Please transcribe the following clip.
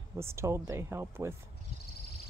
Was told they help with.